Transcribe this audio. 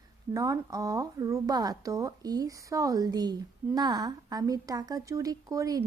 Non ho rubato i soldi. না, আমি টাকা চুরি করিনি।